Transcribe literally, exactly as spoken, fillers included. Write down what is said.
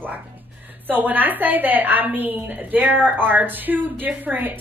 Blocking. So when I say that, I mean there are two different